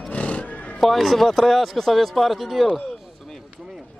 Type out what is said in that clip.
Fain să vă trăiască, să aveți parte de el. Mulțumim. Mulțumim.